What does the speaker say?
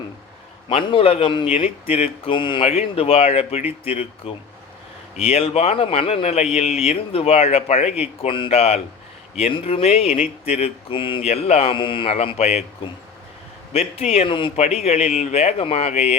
மண்ணுலகம் இனித்திருக்கும், மகிழ்ந்து வாழ பிடித்திருக்கும். இயல்பான மனநிலையில் இருந்து வாழ பழகிக்கொண்டால் என்றுமே இனித்திருக்கும், எல்லாமும் நலம் பயக்கும். வெற்றி எனும் படிகளில் வேகமாக.